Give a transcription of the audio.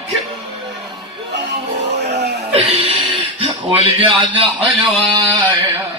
والقعدة حلوة.